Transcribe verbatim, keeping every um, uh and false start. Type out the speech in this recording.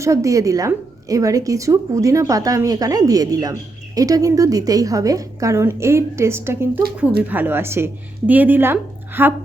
সব দিয়ে দিলাম। এবারে কিছু পুদিনা পাতা আমি এখানে দিয়ে দিলাম। এটা কিন্তু দিতেই হবে, কারণ এই টেস্টটা কিন্তু খুবই ভালো আসে। দিয়ে দিলাম হাফ।